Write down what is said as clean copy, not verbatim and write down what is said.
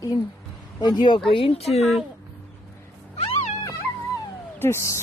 In. And you are going to